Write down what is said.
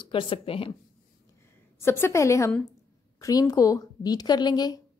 कर सकते हैं। सबसे पहले हम क्रीम को बीट कर लेंगे।